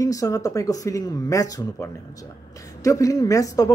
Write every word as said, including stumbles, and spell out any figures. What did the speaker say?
फिलिङसँग तपाईँको feeling match हुनुपर्ने हुन्छ। त्यो फिलिङ म्याच तब।